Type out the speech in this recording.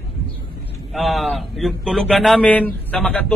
Yung tulugan namin sa Makatu.